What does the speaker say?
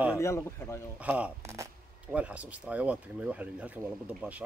Yaa lagu xidhay oo? Haa, waan xasuustaayo, waan tagnay. Waxaa la yidhi halkan waa lagu dabaashaa.